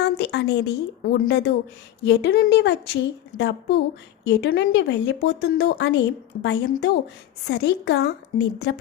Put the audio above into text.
అనేది ఉండదు. ఎటు నుండి వచ్చి డబ్బు ఎటు నుండి వెళ్ళిపోతుందో అనే భయంతో సరిగ్గా నిద్ర.